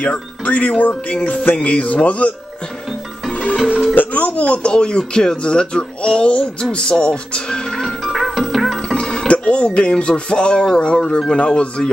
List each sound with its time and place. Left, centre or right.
0.0 s speech: left
3.9 s speech: left; by 7.9 s centre
8.1 s music: centre
8.9 s music: left
9.8 s speech: left